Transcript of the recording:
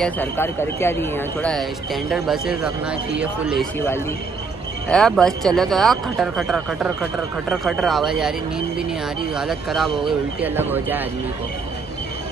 सरकार कर क्या रही है यहाँ, थोड़ा स्टैंडर्ड बसेस रखना चाहिए, फुल एसी वाली। बस चले तो यार खटर खटर खटर खटर खटर खटर आवाज़ आ रही, नींद भी नहीं आ रही, हालत ख़राब हो गई, उल्टी अलग हो जाए आदमी को।